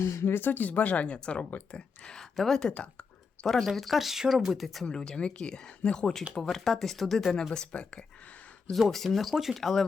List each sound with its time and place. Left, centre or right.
0.0 s speech: left
0.3 s speech: left
2.0 s speech: centre
2.7 s speech: left
3.4 s speech: centre
4.9 s speech: centre
6.5 s speech: centre
7.5 s speech: centre
8.9 s speech: centre